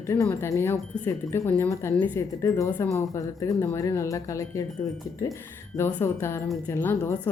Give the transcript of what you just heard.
நம்ம தனியாக உப்பு சேர்த்துட்டு கொஞ்சமாக தண்ணி சேர்த்துட்டு தோசை மாவு பதத்துக்கு இந்த மாதிரி நல்லா கலக்கி எடுத்து வச்சுட்டு தோசை ஊற்ற ஆரம்பிச்சிடலாம். தோசை.